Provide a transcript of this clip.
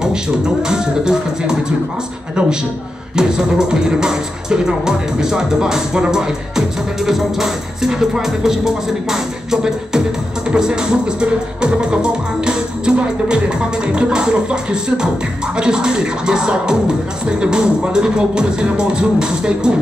Ocean, no future, the distance in between us and ocean. Yes, on the rock, creating rhymes, taking on running beside the vibes, what I write, things on the livers on time, singing the prime, the question for my sitting mind. Drop it, flip it, 100% put the spirit, got the microphone, I kill it, to ride the rhythm, my name, the battle of fuck is simple. I just did it, yes, I move, and I stay in the room, my little cold bullets in them all too, so stay cool.